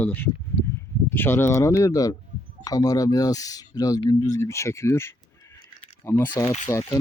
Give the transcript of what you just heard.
Olur. Dışarı kararıyor da kamera biraz gündüz gibi çekiyor. Ama saat zaten.